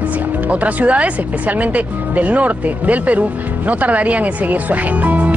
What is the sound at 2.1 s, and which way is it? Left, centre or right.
Music, right.